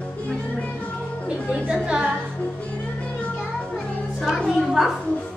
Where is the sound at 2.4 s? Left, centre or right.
Centre.